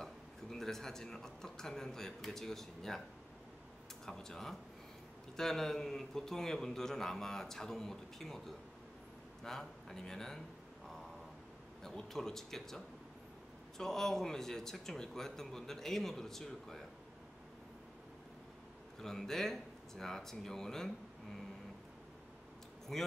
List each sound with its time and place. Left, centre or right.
0.0 s a man's voice: centre
4.0 s a man's voice: centre
11.8 s a man's voice: centre
18.9 s a man's voice: centre
22.9 s speech: centre